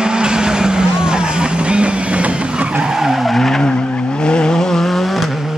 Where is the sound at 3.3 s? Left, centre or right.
Centre.